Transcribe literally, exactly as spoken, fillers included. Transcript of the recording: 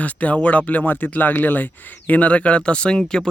हस्ते हा वड आपल्या मातीत लागलेला आहे. येणाऱ्या काळात असंख्य.